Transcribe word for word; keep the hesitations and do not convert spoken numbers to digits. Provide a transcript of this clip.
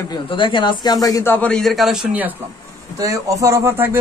তো দেখেন আজকে আমরা কিন্তু আবার ঈদের কালেকশন নিয়ে আসলাম। তো অফার অফার থাকবে।